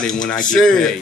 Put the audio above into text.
When I get paid.